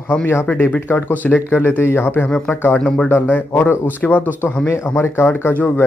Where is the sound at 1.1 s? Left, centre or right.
Left.